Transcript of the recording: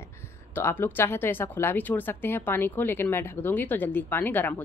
तो आप लोग चाहें तो ऐसा खुला भी छोड़ सकते हैं पानी को, लेकिन मैं ढक दूंगी तो जल्दी पानी गर्म हो।